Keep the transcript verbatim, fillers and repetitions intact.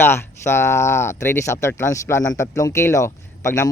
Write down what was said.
Sa three days after transplant ng tatlong kilo. Pag